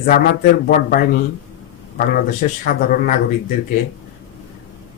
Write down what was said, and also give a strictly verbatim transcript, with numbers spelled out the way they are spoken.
জামাতের বট বাহিনী বাংলাদেশের সাধারণ নাগরিকদেরকে।